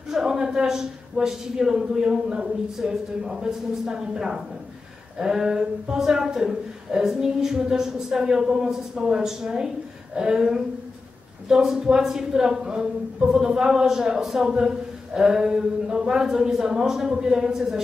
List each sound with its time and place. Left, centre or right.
0.1 s a woman's voice: centre